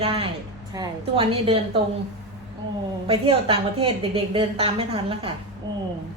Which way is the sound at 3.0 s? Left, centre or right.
Centre.